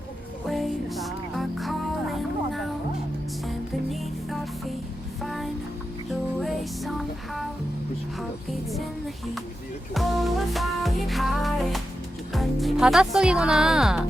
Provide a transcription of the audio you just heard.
Waves are calling out, sand beneath our feet. Find the way somehow. Heartbeats in the heat. Oh, if I high. 바닷속이구나.